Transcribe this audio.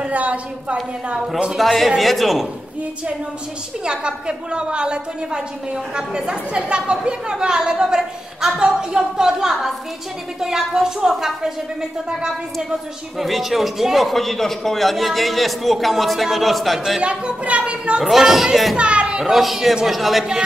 Obraził, panie nauczycielu. Prŏwda je, wiedzōm. Wiycie, nōm sie świnia kapkã bulała, ale to niy wadzi, my jōm kapkã zastrzeli, takŏ piyknŏ była, ale dobre. A to jŏ to dlŏ was, wiycie, gdyby to jako szło kapkã, żeby my to tak, aby z niego coś i było. No wiycie, już dugo chodzi do szkoły, a niy idzie z tłoka moc tego dostać. To je... Jako prawim, no rośnie, cały stary, no rośnie, wiecie, można lepij.